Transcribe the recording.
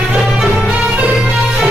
(no speech)